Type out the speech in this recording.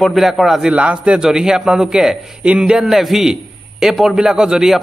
পদবিলাকৰ আজি last date. যদিহে আপোনালোকে ইণ্ডিয়ান নেভি এই পদবিলাকত যদি।